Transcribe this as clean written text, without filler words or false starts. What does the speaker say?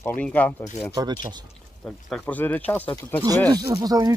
Pavlínka, takže... Tak jde čas. Tak prostě jde čas, tak to je.